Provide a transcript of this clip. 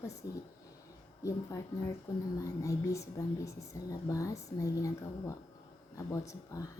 Kasi yung partner ko naman ay busy, sobrang busy sa labas, may ginagawa about sa bahay.